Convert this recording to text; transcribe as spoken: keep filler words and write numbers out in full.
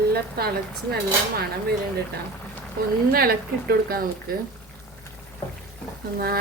നല്ല തിളച്ച് നല്ല മണം വരുന്നുണ്ട് കേട്ടോ. ഒന്ന് ഇളക്കി ഇട്ട് കൊടുക്കാം നമുക്ക്. നന്നായി.